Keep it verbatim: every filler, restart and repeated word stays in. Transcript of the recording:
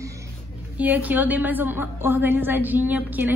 E aqui eu dei mais uma organizadinha, porque nas